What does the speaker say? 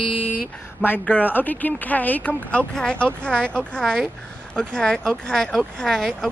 My girl. Okay, Kim K. Come, okay.